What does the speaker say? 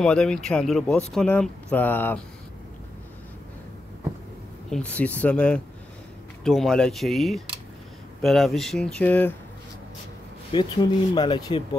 اومدم این کندو رو باز کنم و اون سیستم دو ملکه ای به روش این که بتونیم ملکه.